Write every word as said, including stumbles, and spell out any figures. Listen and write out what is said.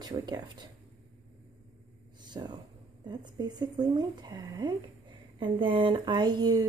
To a gift. So that's basically my tag. And then I use